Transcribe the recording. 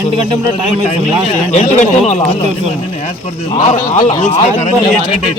8 ಗಂಟೆ ಟೈಮ್ ಐತೆ sir last. 8 ಗಂಟೆನೂ ಅಲ್ಲ. As per rules ಪ್ರಕಾರ ಎಷ್ಟು ಗಂಟೆ?